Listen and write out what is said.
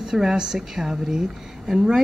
Thoracic cavity, and right